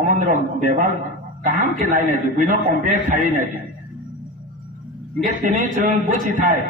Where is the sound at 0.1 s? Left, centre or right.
Right.